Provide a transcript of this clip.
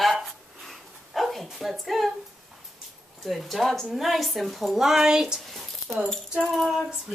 Up. Okay, let's go. Good dogs, nice and polite. Both dogs.